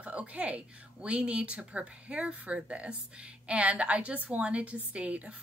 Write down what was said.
Okay, we need to prepare for this. And I just wanted to state